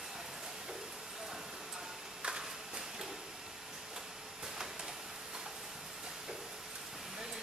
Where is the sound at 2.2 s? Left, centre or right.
Right.